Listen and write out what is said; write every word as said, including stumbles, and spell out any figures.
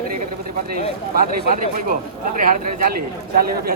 એકત્રીસ, બત્રીસ, પાંત્રીસ, પાંત્રીસ, પાંત્રીસ, પોઈગો, છત્રીસ, સાડત્રીસ, ચાલીસ, ચાલીસ રૂપિયા.